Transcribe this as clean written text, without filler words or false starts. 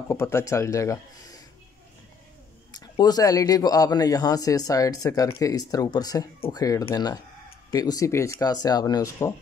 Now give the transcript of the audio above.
आपको पता चल जाएगा। उस एलईडी को आपने यहाँ से साइड से करके इस तरह ऊपर से उखेड़ देना है, फिर उसी पेचकस से आपने उसको।